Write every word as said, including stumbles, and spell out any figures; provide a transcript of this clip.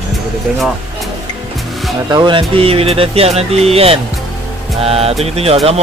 Nanti kita tengok. Mana tahu nanti bila dah siap nanti kan. Ha, tunjuk-tunjuk gambar.